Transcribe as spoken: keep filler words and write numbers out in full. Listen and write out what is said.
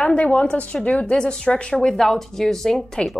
And they want us to do this structure without using table.